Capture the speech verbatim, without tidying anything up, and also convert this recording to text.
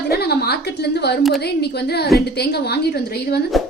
பார்த்தீங்கன்னா நாங்கள் மார்க்கெட்லேருந்து வரும்போதே இன்னைக்கு வந்து ரெண்டு தேங்காய் வாங்கிட்டு வந்துடும். இது வந்து.